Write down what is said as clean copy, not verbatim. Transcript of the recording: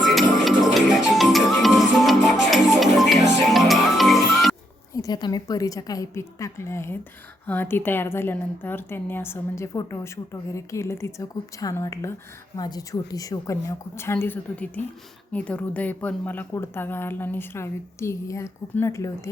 इथे आता मी परीच्या काही पिक टाकले आहेत. ती तयार झाल्यानंतर त्यांनी असं म्हणजे फोटोशूट वगैरे केलं तिचं, खूप छान वाटलं. माझी छोटी शिवकन्या खूप छान दिसत होती ती. इथं हृदय पण मला कुर्ता घाल आणि श्रावी तिघी ह्या खूप नटले होते.